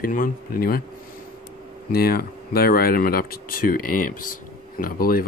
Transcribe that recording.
Pin one, but anyway. Now, they rate them at up to 2 amps, and I believe